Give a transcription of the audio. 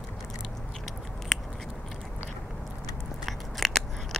(no speech)